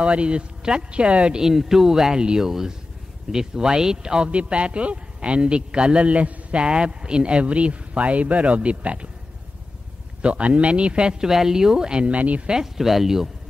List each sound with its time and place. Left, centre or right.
0.0 s speech: right
1.4 s speech: centre; by 9.1 s right
10.2 s speech: right
11.2 s speech: centre; by 12.4 s right
12.4 s speech: centre